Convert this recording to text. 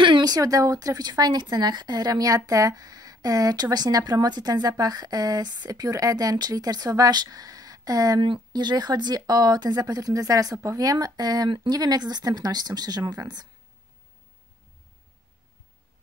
Mi się udało trafić w fajnych cenach Ramiatę, czy właśnie na promocji ten zapach z Pure Eden, czyli Terre Sauvage. Jeżeli chodzi o ten zapach, to o tym zaraz opowiem. Nie wiem, jak z dostępnością, szczerze mówiąc.